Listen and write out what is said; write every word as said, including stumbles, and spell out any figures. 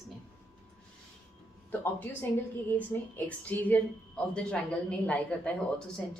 में। तो obtuse angle के केस में exterior of the triangle में लाई करता है ऑर्थोसेंटर।